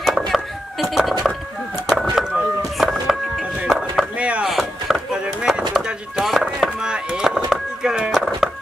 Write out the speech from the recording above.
Mẹ, mẹ, tôi cho chị chó mà ế.